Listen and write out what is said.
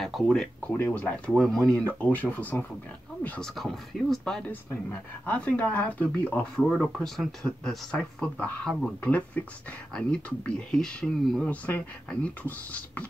Kodak was like throwing money in the ocean for some fucking. I'm just confused by this thing, man. I think I have to be a Florida person to decipher the hieroglyphics. I need to be Haitian, you know what I'm saying? I need to speak.